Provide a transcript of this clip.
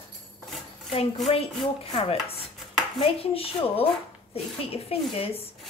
Then grate your carrots, making sure that you keep your fingers